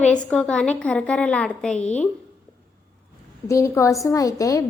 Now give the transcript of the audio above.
వేసుకోగానే కరకరలాడతాయి. దీనికోసం అయితే